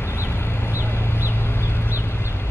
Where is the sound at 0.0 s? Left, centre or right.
Left.